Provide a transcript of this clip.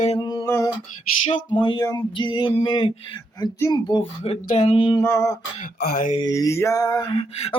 Щоб в моєму дімі дім був денно, а я.